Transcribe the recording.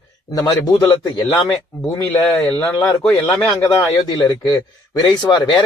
இந்த மாதிரி பூதளத்து எல்லாமே பூமியில என்னெல்லாம் இருக்கோ எல்லாமே அங்கதான் அயோத்தியில இருக்கு. விரைசுவார் வேற.